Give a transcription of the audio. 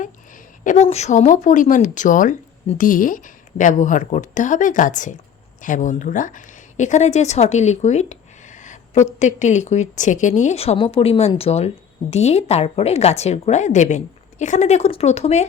এবং সমপরিমাণ জল দিয়ে ব্যবহার করতে হবে গাছে। হ্যাঁ বন্ধুরা, এখানে যে 6টি লিকুইড, প্রত্যেকটি লিকুইড ছেঁকে নিয়ে সমপরিমাণ জল দিয়ে তারপরে গাছের গোড়ায় দেবেন। এখানে দেখুন, প্রথমে